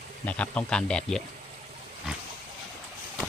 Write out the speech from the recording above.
นะครับ ต้องการแดดเยอะ นะ